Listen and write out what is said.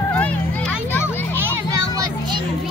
I know Annabelle was in.